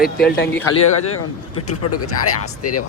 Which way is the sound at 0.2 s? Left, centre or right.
Left.